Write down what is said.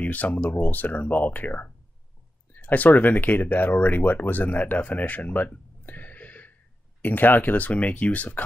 You some of the rules that are involved here. I sort of indicated that already, what was in that definition, but in calculus we make use of